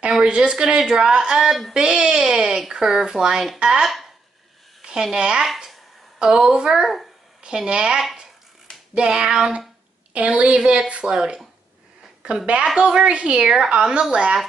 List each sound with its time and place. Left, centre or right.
0.1 s a woman's voice: centre
5.1 s a woman's voice: centre
5.4 s a sound: centre
6.1 s a woman's voice: centre
12.2 s a woman's voice: right